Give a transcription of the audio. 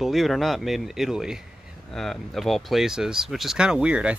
Believe it or not, made in Italy, of all places, which is kind of weird. I